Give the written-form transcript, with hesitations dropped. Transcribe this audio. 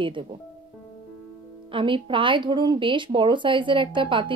দিয়ে দেব। আমি প্রায় ধরুন বেশ বড় সাইজের একটা পাতিল।